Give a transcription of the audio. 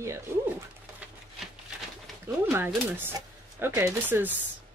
Yeah, ooh. Oh my goodness. Okay, this is.